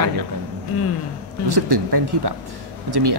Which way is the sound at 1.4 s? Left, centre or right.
Right.